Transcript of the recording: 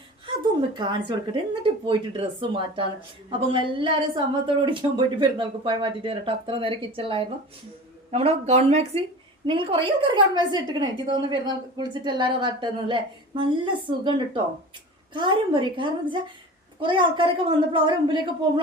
അതൊന്ന് കാണിച്ചു കൊടുക്കട്ടെ, എന്നിട്ട് പോയിട്ട് ഡ്രസ്സ് മാറ്റാന്ന്. അപ്പം എല്ലാവരും സമ്മതത്തോട് കൂടി ഞാൻ പോയിട്ട് പെരുന്നാൾ കുപ്പായം മാറ്റിയിട്ട് വരട്ടെ. അത്ര നേരം കിച്ചണിലായിരുന്നു. നമ്മുടെ ഗവൺ മാക്സി, നിങ്ങൾ കുറേ ആൾക്കാർ ഗവൺ മാക്സി ഇട്ടിക്കണേ. എനിക്ക് തോന്നുന്നു പെരുന്നാൾ കുളിച്ചിട്ട് എല്ലാവരും അത് ഇട്ടെന്നല്ലേ. നല്ല സുഖം കേട്ടോ. കാര്യം പറയും, കാരണം എന്താ വെച്ചാൽ കുറേ ആൾക്കാരൊക്കെ വന്നപ്പോൾ അവരെ മുമ്പിലേക്ക് പോകുമ്പോൾ.